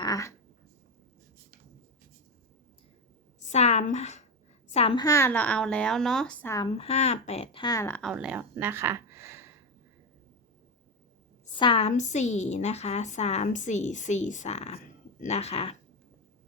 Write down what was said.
3 35เราเอาแล้วเนาะ35 85เราเอาแล้วนะคะ34นะคะ34 43นะคะ